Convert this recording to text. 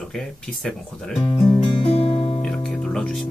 P7 코드를 이렇게 눌러주시면.